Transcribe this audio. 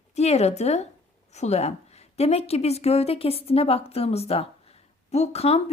Diğer adı floem. Demek ki biz gövde kesitine baktığımızda bu kan